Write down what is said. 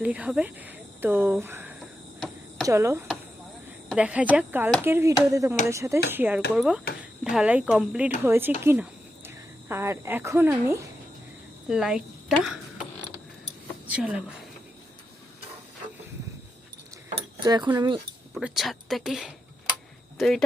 হবে। তো চলো দেখা যাক, কালকের ভিডিওতে তোমাদের সাথে শেয়ার করব ঢালাই কমপ্লিট হয়েছে কি না। আর এখন আমি লাইটটা চালাবো। তো এখন আমি পুরো ছাদটাকে, তো এটা।